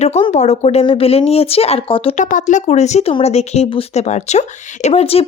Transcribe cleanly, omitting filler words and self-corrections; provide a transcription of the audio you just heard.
এরকম বড় করে আমি বেলে নিয়েছি, আর কতটা পাতলা করেছি তোমরা দেখেই বুঝতে পারছো। এবার যে